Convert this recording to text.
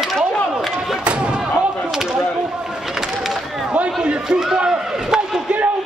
Talk to him, Michael. Michael, you're too far. Michael, get over.